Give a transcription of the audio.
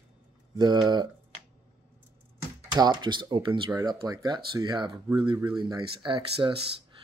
The top just opens right up like that, so you have really, really nice access.